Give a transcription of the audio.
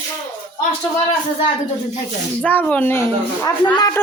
অষ্টবার আছে, যা দুটো দিন থেকে। যাবো নে। আপনি নাটক।